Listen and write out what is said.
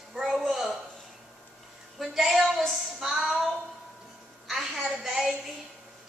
Grow up. When Dale was small, I had a baby.